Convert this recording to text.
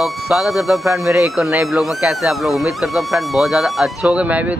स्वागत करता हूँ फ्रेंड मेरे एक और नए ब्लॉग में। कैसे आप लोग? उम्मीद करता हूँ फ्रेंड बहुत ज़्यादा अच्छे हो गए। मैं भी।